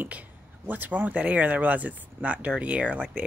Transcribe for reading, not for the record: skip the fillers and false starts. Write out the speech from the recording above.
What's wrong with that air? And I realize it's not dirty air. Like the